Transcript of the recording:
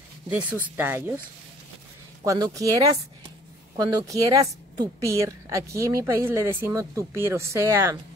De sus tallos. Cuando quieras tupir, aquí en mi país le decimos tupir, o sea,